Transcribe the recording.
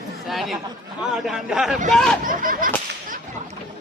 சனி. ஆடாண்டா.